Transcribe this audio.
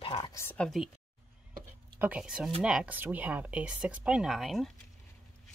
Packs of the. Okay, so next we have a 6x9.